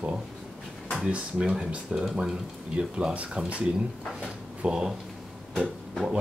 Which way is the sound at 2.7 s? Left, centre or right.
Right.